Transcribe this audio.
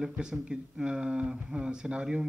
किस्म की सिनारियों।